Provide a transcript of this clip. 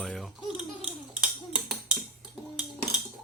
거예요.